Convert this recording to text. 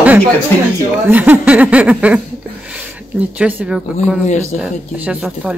Он никогда не ел. Ничего себе, как он Ой, я ж заходила. Сейчас он в туалет.